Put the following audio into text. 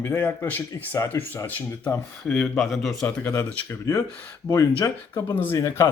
Bile yaklaşık 2 saat, 3 saat, şimdi tam bazen 4 saate kadar da çıkabiliyor. Boyunca kapınızı yine.